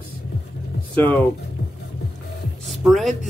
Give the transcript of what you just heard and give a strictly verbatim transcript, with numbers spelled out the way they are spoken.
So, spread.